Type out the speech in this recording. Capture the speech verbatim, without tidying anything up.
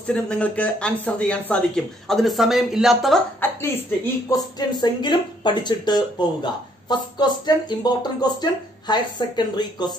ക്വസ്റ്റ്യനും നിങ്ങൾക്ക് ആൻസർ ചെയ്യാൻ സാധിക്കും. അതിന് സമയം ഇല്ലാത്തവർ അറ്റ്ലീസ്റ്റ് ഈ ക്വസ്റ്റ്യൻസ് എങ്കിലും പഠിച്ചിട്ട് പോവുക. First question, important question, higher secondary question.